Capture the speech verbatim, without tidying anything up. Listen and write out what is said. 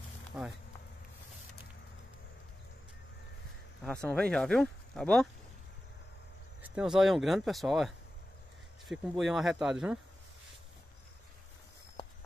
Vai. A ração vem já, viu? Tá bom? Esse tem um zoião grande, pessoal, ó. Fica um boião arretado, viu?